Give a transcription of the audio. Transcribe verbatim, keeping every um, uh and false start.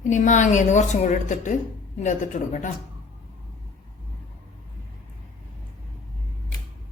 ഇനി മാങ്ങയിൽ കുറച്ചും കൂടി എടുത്തിട്ട് ഇതിന്റെ അകത്തിട്ട് കൊടുക്കാം കേട്ടോ.